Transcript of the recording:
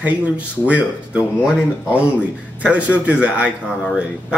Taylor Swift, the one and only. Taylor Swift is an icon already.